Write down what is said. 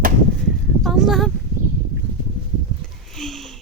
Allah'ım.